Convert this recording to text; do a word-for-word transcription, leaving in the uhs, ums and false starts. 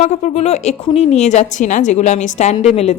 কাপড়গুলো এক্ষুনি নিয়ে যাচ্ছি না, যেগুলো আমি স্ট্যান্ডে মেলে।